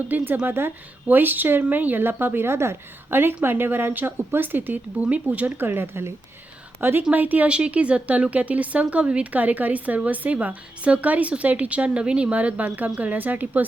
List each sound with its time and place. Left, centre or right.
0.1 s a woman's voice: right
5.6 s a woman's voice: right